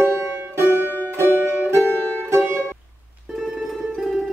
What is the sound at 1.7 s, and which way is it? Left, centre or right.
Music, right.